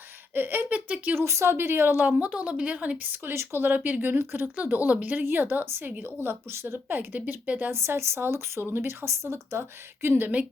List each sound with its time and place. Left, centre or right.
0.3 s a woman's voice: right
1.1 s a woman's voice: right
3.1 s speech: right
3.8 s a woman's voice: right
4.2 s speech: right
4.5 s a woman's voice: right
5.2 s speech: right
6.5 s speech: right
6.8 s a woman's voice: right
7.7 s speech: right
8.2 s speech: right
10.2 s a woman's voice: right